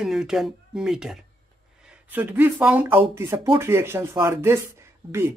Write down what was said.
Newton meter. So we found out the support reactions for this beam.